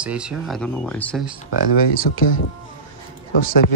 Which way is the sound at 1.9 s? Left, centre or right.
Left.